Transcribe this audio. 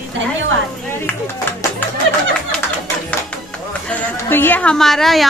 धन्यवाद। तो ये हमारा यहाँ।